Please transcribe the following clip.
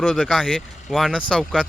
रोधक आहे. वाहन सावकाश.